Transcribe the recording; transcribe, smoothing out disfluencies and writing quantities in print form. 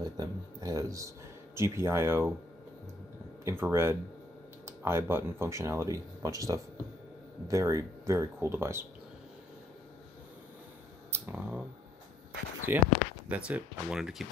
Them. It has GPIO, infrared, iButton functionality, a bunch of stuff. Very, very cool device. So yeah, that's it. I wanted to keep